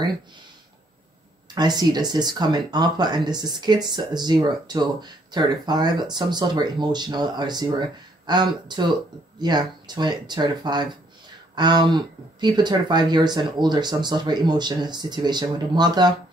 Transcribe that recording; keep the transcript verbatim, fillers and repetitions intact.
I see this is coming up, and this is kids zero to thirty-five, some sort of emotional or zero um to yeah twenty, thirty-five. Um, people thirty-five years and older, some sort of emotional situation with a mother.